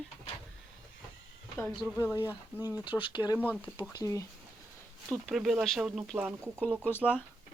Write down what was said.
Так, зробила я нині трошки ремонти по хліві. Тут прибила ще одну планку коло козла.